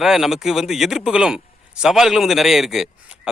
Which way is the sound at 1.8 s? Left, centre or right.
Centre.